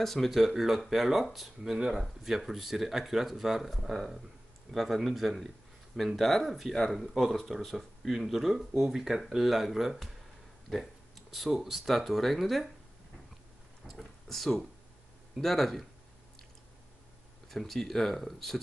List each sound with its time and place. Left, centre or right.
0.0 s speech: centre
13.8 s a sound: centre
15.4 s speech: centre
17.5 s speech: centre